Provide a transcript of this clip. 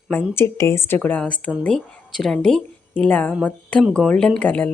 మంచి టేస్ట్ కూడా వస్తుంది. చూడండి, ఇలా మొత్తం గోల్డెన్ కలర్.